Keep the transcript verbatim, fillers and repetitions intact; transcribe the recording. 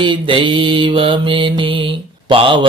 தெய்வமே நீ. பாவ.